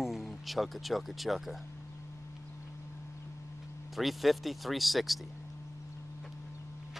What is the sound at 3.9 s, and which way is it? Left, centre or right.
Speech, centre.